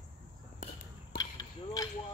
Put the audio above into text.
0-1.